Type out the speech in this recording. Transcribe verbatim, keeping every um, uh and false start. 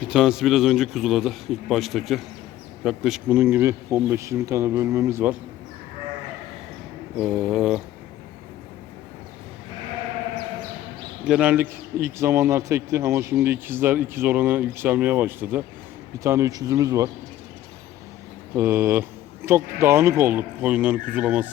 Bir tanesi biraz önce kuzuladı ilk baştaki. Yaklaşık bunun gibi on beş yirmi tane bölmemiz var. Ee, genellik ilk zamanlar tekti ama şimdi ikizler, ikiz oranı yükselmeye başladı. Bir tane üçüzümüz var. Ee, çok dağınık oldu koyunların kuzulaması.